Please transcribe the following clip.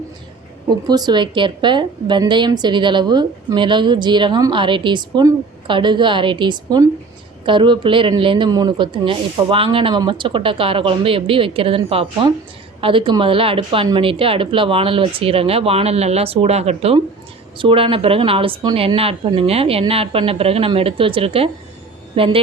உப்பு சுவைக்கேற்ப, வெந்தயம் சிறிதளவு, மிளகு ஜீரகம் அரை டீஸ்பூன், கடுகு அரை டீஸ்பூன், கருவேப்பிலை 2லேருந்து 3 கொத்துங்க. இப்போ வாங்க நம்ம மொச்சக்கொட்டை காரக்குழம்பு எப்படி வைக்கிறதுன்னு பார்ப்போம். அதுக்கு முதல்ல அடுப்பு ஆன் பண்ணிவிட்டு அடுப்பில் வாணல் வச்சுக்கிறேங்க. வாணல் நல்லா சூடாகட்டும். சூடான பிறகு 4 ஸ்பூன் எண்ணெய் ஆட் பண்ணுங்கள். எண்ணெய் ஆட் பண்ண பிறகு நம்ம எடுத்து வச்சுருக்க வெந்தய.